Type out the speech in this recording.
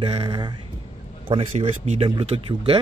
Ada koneksi USB dan Bluetooth juga.